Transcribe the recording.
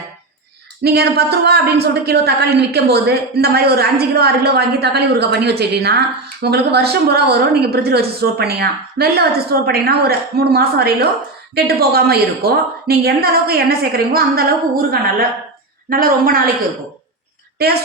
நீங்கள் அந்த 10 ரூபா அப்படின்னு சொல்லிட்டு கிலோ தக்காளி விற்கும் போது இந்த மாதிரி ஒரு 5 கிலோ 6 கிலோ வாங்கி தக்காளி ஊறுகாய் பண்ணி வச்சுக்கிட்டீங்கன்னா உங்களுக்கு வருஷம் பூரா வரும். நீங்கள் ஃப்ரிட்ஜில் வச்சு ஸ்டோர் பண்ணிங்கன்னா, வெளில வச்சு ஸ்டோர் பண்ணிங்கன்னா ஒரு 3 மாதம் வரையிலும் கெட்டு போகாமல் இருக்கும். நீங்கள் எந்த அளவுக்கு எண்ணெய் சேர்க்குறீங்களோ அந்த அளவுக்கு ஊறுகாய் நல்லா நல்லா ரொம்ப நாளைக்கு இருக்கும். டேஸ்ட்.